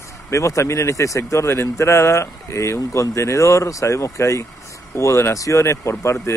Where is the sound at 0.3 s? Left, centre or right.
Left.